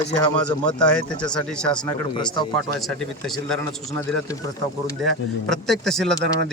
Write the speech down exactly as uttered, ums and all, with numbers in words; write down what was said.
हा माझं मत आहे. त्याच्यासाठी शासनाकडे प्रस्ताव पाठवायसाठी मी तहसीलदारांना सूचना दिल्या, तुम्ही प्रस्ताव करून द्या. प्रत्येक तहसीलदारांना.